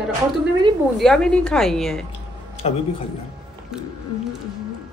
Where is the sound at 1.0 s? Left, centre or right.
Centre.